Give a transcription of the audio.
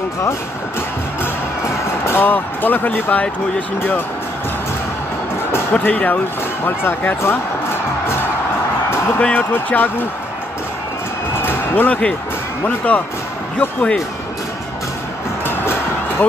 खः। पलख लिपा हे थ्व यसिंद्यः क्वथाइ धायेगु भलसा कायेच्वना। मुक्कं थ्व च्यागू वलखय् मनूत यक्व हे।